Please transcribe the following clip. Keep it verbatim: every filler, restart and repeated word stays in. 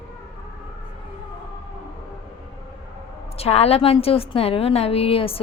చాలామంది చూస్తున్నారు నా వీడియోస్.